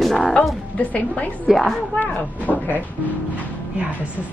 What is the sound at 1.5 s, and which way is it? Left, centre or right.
Speech, centre.